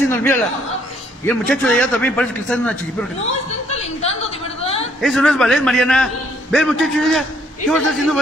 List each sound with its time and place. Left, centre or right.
0.1 s a man's voice: centre
3.7 s a sound: centre
5.0 s a man's voice: centre